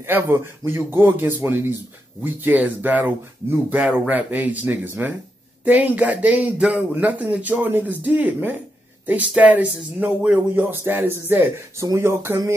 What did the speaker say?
Ever when you go against one of these weak ass new battle rap age niggas, man. They ain't done nothing that y'all niggas did, man. They status is nowhere where y'all status is at. So when y'all come in,